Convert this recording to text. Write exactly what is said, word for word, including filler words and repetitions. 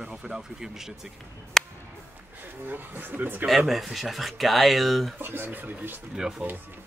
Wir hoffen auch auf eure Unterstützung. M F ist einfach geil. Ja, voll.